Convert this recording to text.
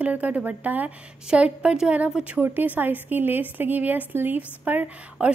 Colour का दुपट्टा है। Shirt पर जो है ना वो छोटे साइज़ की लेस लगी हुई है स्लीव्स पर, और।